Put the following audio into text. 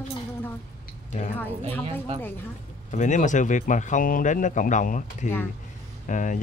Thương thôi. Vậy thôi chứ không có vấn đề gì hết. Vì nếu mà sự việc mà không đến với cộng đồng á, thì.